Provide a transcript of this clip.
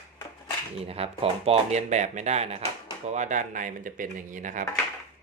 นี่นะครับ ของปลอมเลียนแบบไม่ได้นะครับ เพราะว่าด้านในมันจะเป็นอย่างนี้นะครับ